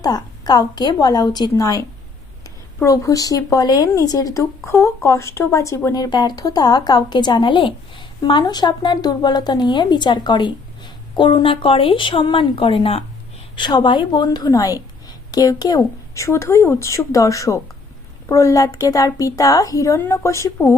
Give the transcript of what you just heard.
কাউকে বলা উচিত নয়। প্রভু শিব বলেন, নিজের দুঃখ, কষ্ট বা জীবনের ব্যর্থতা কাউকে জানালে মানুষ আপনার দুর্বলতা নিয়ে বিচার করে, করুণা করে, সম্মান করে না। সবাই বন্ধু নয়, কেউ কেউ শুধুই উৎসুক দর্শক। প্রহ্লাদকে তার পিতা হিরণ্যকশিপু।